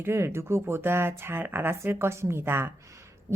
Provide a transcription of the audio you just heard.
누구보다 잘 알았을 것입니다.